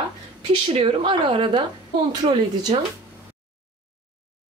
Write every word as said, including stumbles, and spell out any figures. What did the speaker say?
Pişiriyorum. Ara ara da kontrol edeceğim.